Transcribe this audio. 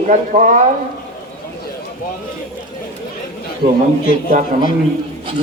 กันก่อน ช่วงมันจึกจักน่ะมัน